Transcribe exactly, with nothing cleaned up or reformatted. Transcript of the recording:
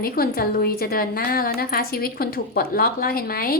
นี่คุณจะลุยจะเดินหน้าแล้วนะคะ ชีวิตคุณถูกปลดล็อกแล้วเห็นไหม